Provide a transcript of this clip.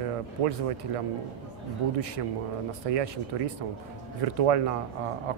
Пользователям, будущим, настоящим туристам виртуально.